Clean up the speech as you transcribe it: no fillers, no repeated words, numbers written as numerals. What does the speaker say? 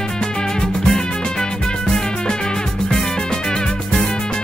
(no speech)